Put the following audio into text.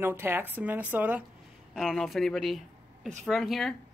No tax in Minnesota. I don't know if anybody is from here.